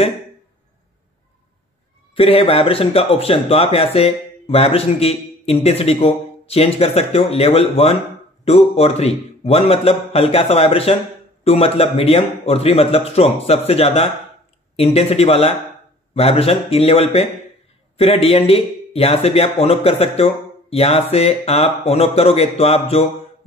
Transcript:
फिर है वाइब्रेशन का ऑप्शन, तो आप यहाँ से वाइब्रेशन की इंटेंसिटी को चेंज कर सकते हो, लेवल 1, 2 और 3। 1 मतलब हल्का सा वाइब्रेशन, 2 मतलब मीडियम और 3 मतलब स्ट्रॉन्ग, सबसे ज्यादा इंटेंसिटी वाला वाइब्रेशन 3 लेवल पे। फिर है DND, यहां से भी आप ऑन ऑफ कर सकते हो। यहां से आप ऑन ऑफ करोगे तो आप जो